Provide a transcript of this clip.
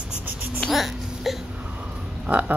Uh-oh.